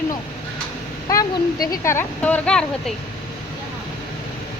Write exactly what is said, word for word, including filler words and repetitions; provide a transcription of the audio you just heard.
No पांगून ते हे करा, तवर गार होतंय.